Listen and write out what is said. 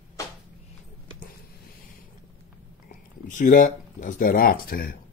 You see that? That's that oxtail.